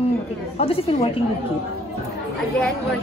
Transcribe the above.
Okay. How does it feel working with Kit? Again,